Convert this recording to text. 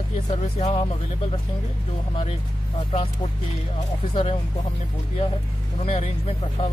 ये सर्विस यहाँ हम अवेलेबल रखेंगे। जो हमारे ट्रांसपोर्ट के ऑफिसर हैं उनको हमने बोल दिया है, उन्होंने अरेंजमेंट रखा।